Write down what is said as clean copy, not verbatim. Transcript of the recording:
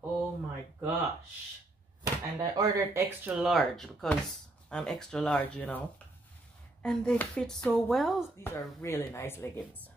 Oh my gosh. And I ordered extra large because I'm extra large, you know. And they fit so well. These are really nice leggings.